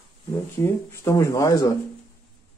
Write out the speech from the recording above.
E aqui estamos nós, ó.